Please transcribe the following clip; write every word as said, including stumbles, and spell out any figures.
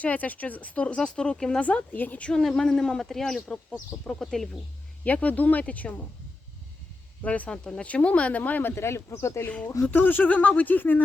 Що сто- за сто років назад я нічого не, в мене нема матеріалів про, про, про Котельву. Як ви думаєте, чому? Лариса Анатольовна, чому в мене немає матеріалів про Котельву? Ну, того, що ви, мабуть, їх не.